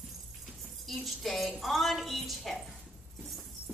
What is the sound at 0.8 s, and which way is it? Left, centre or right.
A woman's voice, centre.